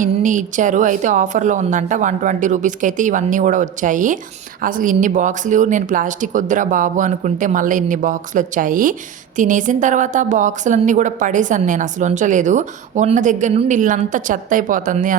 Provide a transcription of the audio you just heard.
ఇన్ని ఇచ్చారు. అయితే ఆఫర్లో ఉందంట, 120 రూపీస్కి అయితే ఇవన్నీ కూడా వచ్చాయి. అసలు ఇన్ని బాక్సులు నేను ప్లాస్టిక్ వద్దురా బాబు అనుకుంటే మళ్ళీ ఇన్ని బాక్సులు వచ్చాయి. తినేసిన తర్వాత బాక్సులన్నీ కూడా పడేసాను నేను, అసలు ఉంచలేదు. ఉన్న దగ్గర నుండి ఇల్లంతా చెత్త అయిపోతుంది.